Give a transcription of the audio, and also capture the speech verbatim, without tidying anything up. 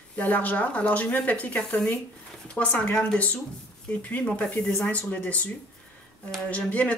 La largeur. Alors, j'ai mis un papier cartonné trois cents grammes dessous et puis mon papier design sur le dessus. Euh, j'aime bien mettre